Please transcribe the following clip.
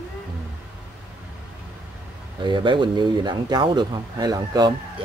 Ừ. Thì bé Quỳnh Như gì là ăn cháo được không hay là ăn cơm?